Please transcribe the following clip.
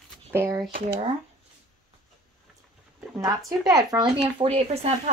Bear here. Not too bad for only being 48%